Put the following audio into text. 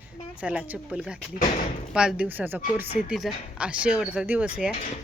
चला, चप्पल घातली. 5 दिवसाचा कोर्स आहे तिचा. आज शेवटचा दिवस आहे.